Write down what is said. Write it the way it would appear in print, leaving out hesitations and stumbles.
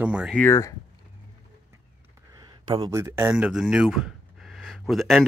Somewhere here. Probably the end of the new, where the end